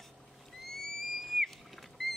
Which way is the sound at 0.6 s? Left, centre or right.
Centre.